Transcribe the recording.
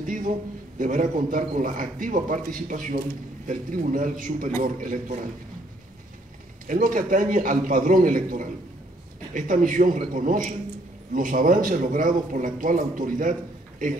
Sentido, deberá contar con la activa participación del Tribunal Superior Electoral. En lo que atañe al padrón electoral, esta misión reconoce los avances logrados por la actual autoridad en